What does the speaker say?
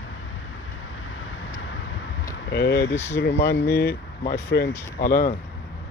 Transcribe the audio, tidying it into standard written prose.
This is remind me my friend Alain.